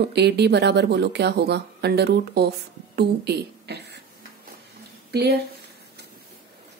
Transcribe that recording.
AD बराबर बोलो क्या होगा, under root of 2AF। Clear.